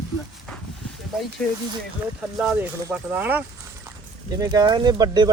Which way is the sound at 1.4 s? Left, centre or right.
Centre.